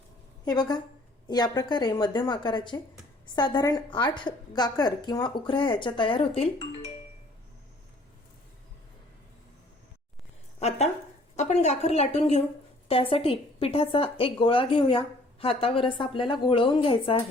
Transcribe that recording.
हे बघा, या प्रकारे मध्यम आकाराचे साधारण 8 गाकर किंवा उखऱ्या याच्या तयार होतील. आता आपण गाखर लाटून घेऊ. त्यासाठी पिठाचा एक गोळा घेऊया. हातावर असा आपल्याला घोळवून घ्यायचा आहे.